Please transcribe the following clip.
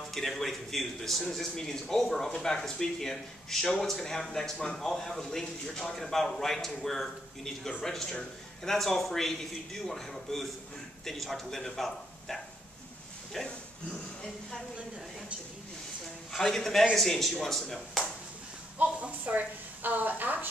Get everybody confused. But as soon as this meeting's over, I'll go back this weekend, show what's going to happen next month. I'll have a link that you're talking about right to where you need to go to register. And that's all free. If you do want to have a booth, then you talk to Linda about that. Okay? And how do we Linda, I got your email, sorry. How to get the magazine, she wants to know. Oh, I'm sorry.